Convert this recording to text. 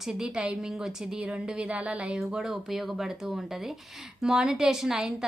వచ్చింది, టైమింగ్ వచ్చింది. ఈ రెండు విధాల లైవ్ కూడా ఉపయోగపడుతూ ఉంటుంది. మానిటేషన్ అయిన.